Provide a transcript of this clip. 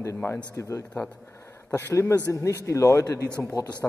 In Mainz gewirkt hat. Das Schlimme sind nicht die Leute, die zum Protestantismus